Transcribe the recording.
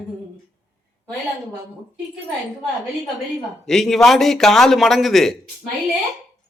மயிலாங்க வா, முட்டிக்கு வா, இங்க வா, வெளி வா, வெளி வா. ஏய், இங்க வாடி, காலு மடங்குது. மயிலே.